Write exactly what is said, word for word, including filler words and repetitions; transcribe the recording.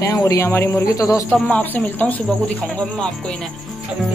हैं। और ये हमारी मुर्गी। तो दोस्तों अब मैं आपसे मिलता हूँ सुबह को, दिखाऊंगा मैं आपको इन्हें। अभी।